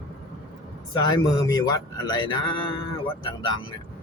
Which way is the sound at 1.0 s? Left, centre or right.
Centre.